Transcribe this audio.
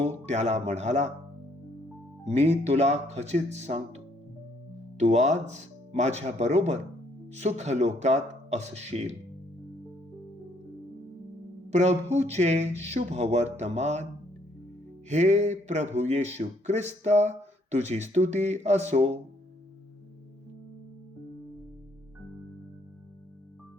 त्याला म्हणाला, मी तुला खचित सांगतो, तू आज माझ्या बरोबर सुखलोकात असशील. प्रभूचे शुभ वर्तमान. हे प्रभू येशू ख्रिस्ता, तुझी स्तुती असो.